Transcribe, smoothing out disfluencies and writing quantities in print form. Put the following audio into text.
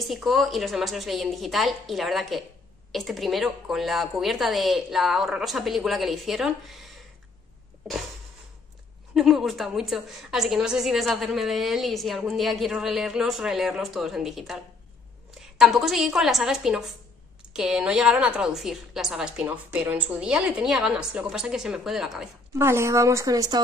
Físico y los demás los leí en digital y la verdad que este primero, con la cubierta de la horrorosa película que le hicieron, no me gusta mucho, así que no sé si deshacerme de él y si algún día quiero releerlos, releerlos todos en digital. Tampoco seguí con la saga spin-off, que no llegaron a traducir la saga spin-off, pero en su día le tenía ganas, lo que pasa es que se me fue de la cabeza. Vale, vamos con esta.